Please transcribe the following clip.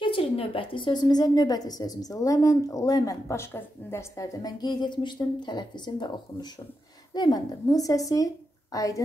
Keçirik növbəti sözümüzə. Növbəti sözümüzə lemon, lemon. Başqa dərslərdə mən qeyd etmişdim tələffüzün və oxunuşun. Lemonda M səsi aydındır.